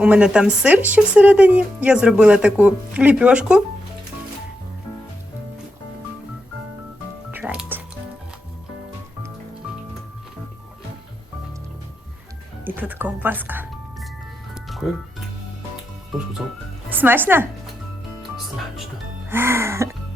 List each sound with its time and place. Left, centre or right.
0.0 s a woman's voice: centre
7.3 s music: centre
12.6 s music: centre
16.9 s a woman's voice: centre
19.3 s music: centre